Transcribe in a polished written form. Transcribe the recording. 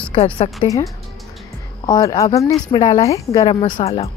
कर सकते हैं। और अब हमने इसमें डाला है गरम मसाला।